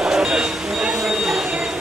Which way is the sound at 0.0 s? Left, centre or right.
Centre.